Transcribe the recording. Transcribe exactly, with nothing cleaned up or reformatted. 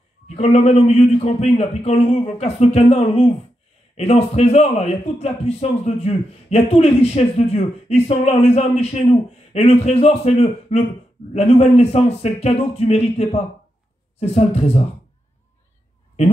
Puis qu'on l'emmène au milieu du camping, là, puis qu'on le rouvre, on casse le cadenas, on le rouvre. Et dans ce trésor-là, il y a toute la puissance de Dieu. Il y a toutes les richesses de Dieu. Ils sont là, on les a amenés chez nous. Et le trésor, c'est le, le, la nouvelle naissance, c'est le cadeau que tu méritais pas. C'est ça le trésor.